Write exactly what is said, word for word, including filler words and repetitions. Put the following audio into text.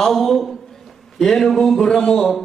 ఆవు, ఏనుగు, గుర్రము.